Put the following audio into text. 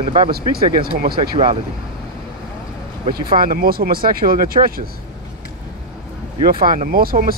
The Bible speaks against homosexuality. But you find the most homosexual in the churches. You'll find the most